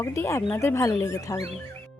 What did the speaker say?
আপনাদের ভালো লেগে থাকবে।